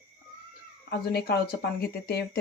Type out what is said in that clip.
अजून एक आळूचं पान घेते ते.